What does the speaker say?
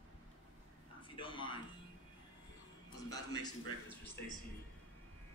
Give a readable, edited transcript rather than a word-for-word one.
Now, if you don't mind, I was about to make some breakfast for Stacy.